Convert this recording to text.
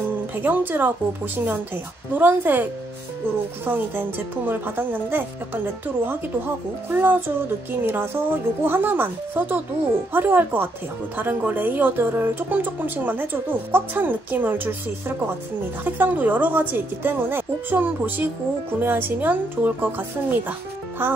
배경지라고 보시면 돼요. 노란색으로 구성이 된 제품을 받았는데 약간 레트로하기도 하고 콜라주 느낌이라서 요거 하나만 써줘도 화려할 것 같아요. 다른 거 레이어드를 조금 조금씩만 해줘도 꽉 찬 느낌을 줄 수 있을 것 같습니다. 색상도 여러 가지 있기 때문에 옵션 보시고 구매하시면 좋을 것 같습니다.